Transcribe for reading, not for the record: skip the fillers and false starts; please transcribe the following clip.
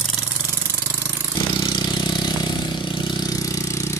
(no speech)